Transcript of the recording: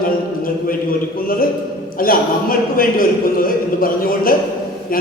നിങ്ങൾക്ക് വേണ്ടി ഒരുക്കുന്നത്, അല്ല, നമ്മൾക്ക് വേണ്ടി ഒരുക്കുന്നത് എന്ന് പറഞ്ഞുകൊണ്ട് ഞാൻ.